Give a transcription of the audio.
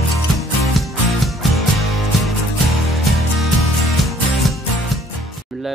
Bismillaahi.